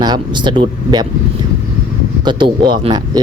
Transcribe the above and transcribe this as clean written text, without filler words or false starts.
นะครับ สะดุดแบบ กระตุกออกนะ